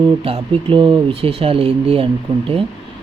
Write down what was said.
టాపిక్లో విశేషాలు ఏంది అనుకుంటే.